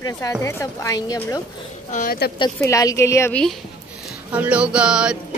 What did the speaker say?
प्रसाद है तब आएंगे हम लोग। तब तक फ़िलहाल के लिए अभी हम लोग।